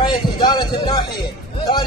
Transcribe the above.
إدارة الناحية.